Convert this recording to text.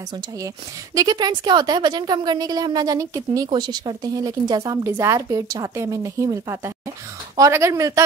लहसुन चाहिए। देखिए फ्रेंड्स, क्या होता है, वजन कम करने के लिए हम ना जाने कितनी कोशिश करते हैं, लेकिन जैसा हम डिज़ायर वेट चाहते हैं हमें नहीं मिल पाता है, और अगर मिलता